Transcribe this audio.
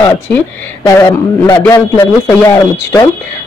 ஆச்சு. நாங்கள் மத்தியானத்துலேருந்து செய்ய ஆரம்பிச்சிட்டோம்.